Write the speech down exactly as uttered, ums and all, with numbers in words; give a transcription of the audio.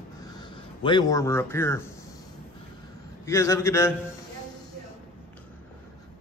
Way warmer up here. You guys have a good day.